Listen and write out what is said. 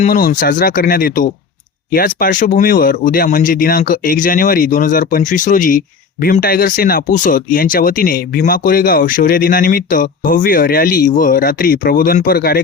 म्हणून साजरा करण्यात येतो. याच पार्श्वभूमीवर उद्या म्हणजे दिनांक 1 जानेवारी 2025 रोजी भीम टायगर सेना पुसद यांच्या वतीने भीमा कोरेगाव शौर्य दिनानिमित्त भव्य रॅली व रात्री प्रबोधनपर.